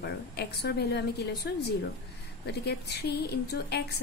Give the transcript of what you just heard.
পাৰোঁ। এক্সৰ ভেলু আমি কি লৈছোঁ? 0। গতিকে 3 ইণ্টু এক্স।